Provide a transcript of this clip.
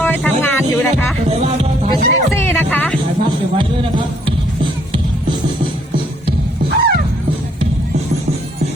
ทำงานอยู่นะคะ เป็นแท็กซี่นะคะ ถ่ายภาพเก็บไว้ด้วยนะครับ